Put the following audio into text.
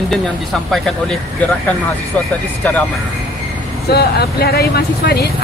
Yang disampaikan oleh gerakan mahasiswa tadi secara aman. So pilihan raya mahasiswa ni.